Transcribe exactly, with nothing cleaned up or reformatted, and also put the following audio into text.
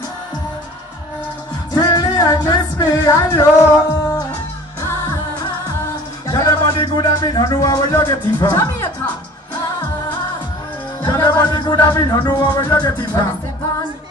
Till the end, it's me and you. Girl, your body good and me no know where you get it from. Jamaica. Girl, your body good and me no know where you get it from. Step on.